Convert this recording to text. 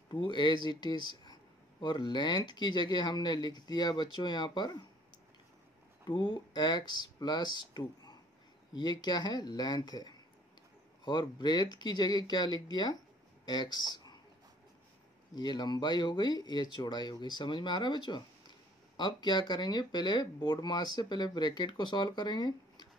2 as it is, और length की जगह हमने लिख दिया बच्चों यहाँ पर 2x plus 2, ये क्या है, लेंथ है। और ब्रेथ की जगह क्या लिख दिया, x। ये लंबाई हो गई, ये चौड़ाई हो गई। समझ में आ रहा है बच्चों? अब क्या करेंगे, पहले बोर्ड मास से पहले ब्रैकेट को सॉल्व करेंगे।